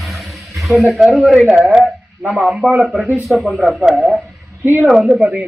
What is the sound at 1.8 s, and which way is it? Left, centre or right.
Speech, centre.